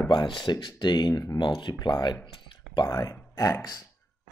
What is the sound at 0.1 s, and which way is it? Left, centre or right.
Speech, left.